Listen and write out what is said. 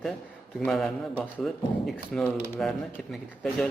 Tugmalarni bosilib, x0larni ketma-ketlikda.